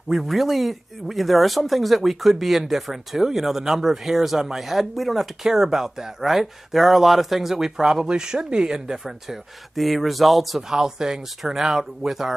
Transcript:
There are some things that we could be indifferent to. You know, the number of hairs on my head, we don't have to care about that, right? There are a lot of things that we probably should be indifferent to. The results of how things turn out with our